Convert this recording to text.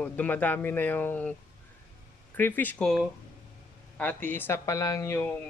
Dumadami na yung crayfish ko at isa pa lang yung